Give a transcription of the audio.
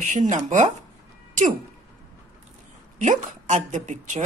Question number 2. Look at the picture.